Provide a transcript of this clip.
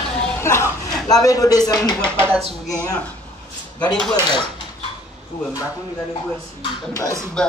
L ap ede w desann vant patat si w genyen an. Gade pou wè baz. Pou wè, m pa konnen gade pou wè si. Gade bagay si.